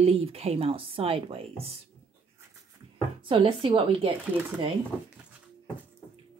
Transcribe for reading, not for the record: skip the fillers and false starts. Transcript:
Believe came out sideways. So let's see what we get here today.